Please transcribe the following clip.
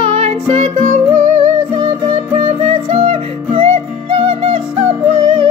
Said the words of the prophets are written on the subway.